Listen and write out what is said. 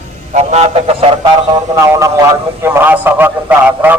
ಕರ್ನಾಟಕ ಸರ್ಕಾರದವ್ರಿಗೆ ನಾವು ನಮ್ಮ ವಾಲ್ಮೀಕಿ ಮಹಾಸಭಾದಿಂದ ಆಗ್ರಹ.